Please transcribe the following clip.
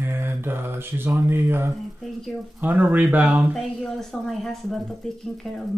And she's on the Thank you. On a rebound. Thank you also my husband to taking care of.